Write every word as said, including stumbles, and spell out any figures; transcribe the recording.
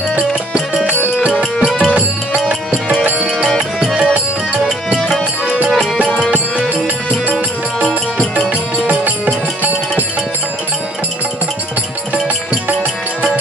(no speech)